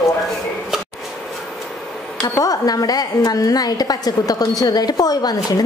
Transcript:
അപ്പോൾ നമ്മുടെ നന്നായിട്ട് പച്ചക്കുത്തൊക്കെ ഒന്ന് ചെറുതായിട്ട് പോയി വന്നിട്ടുണ്ട്.